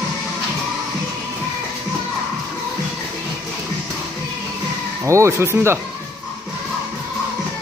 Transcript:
오, 좋습니다.